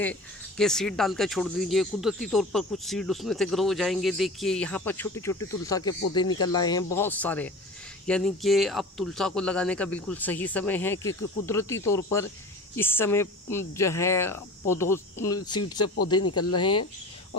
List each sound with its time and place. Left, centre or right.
0.0 s speech: centre
16.2 s speech: left